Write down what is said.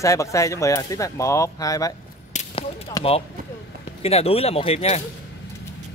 Xe bật xe chuẩn bị là tiếp này, 1 2 3 1. Khi nào đuối là một hiệp nha.